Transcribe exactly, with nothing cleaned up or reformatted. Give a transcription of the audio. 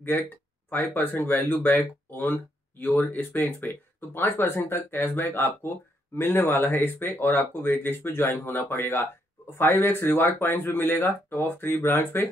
Get five percent value back on your spends पे। तो पाँच परसेंट तक कैशबैक आपको मिलने वाला है इस पे और आपको वेट लिस्ट पे ज्वाइन होना पड़ेगा। Five x reward points भी मिलेगा top three brands पे।